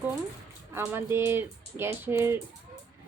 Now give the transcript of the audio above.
আমাদের গ্যাসের।